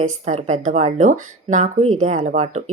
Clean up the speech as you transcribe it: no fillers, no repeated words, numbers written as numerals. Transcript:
వేస్తారు పెద్దవాళ్ళు. నాకు ఇదే అలవాటు.